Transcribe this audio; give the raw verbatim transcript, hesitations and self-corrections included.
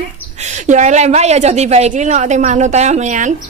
Ya elek, Mbak, ya aja dibaiki nek te manut ae sampean.